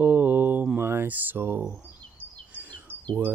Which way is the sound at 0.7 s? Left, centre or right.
Right.